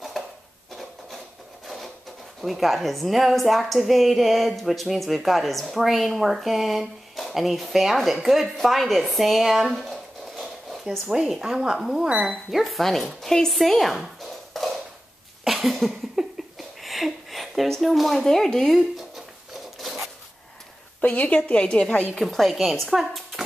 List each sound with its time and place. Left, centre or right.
0.2 s a sound: centre
2.4 s a woman's voice: centre
9.8 s a sound: centre
11.1 s a woman's voice: centre
14.2 s a sound: centre
17.6 s a woman's voice: centre
19.8 s zipper: centre
21.0 s a woman's voice: left
21.5 s a woman's voice: left
22.1 s a woman's voice: centre